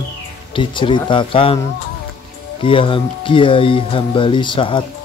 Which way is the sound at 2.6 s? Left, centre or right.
Left.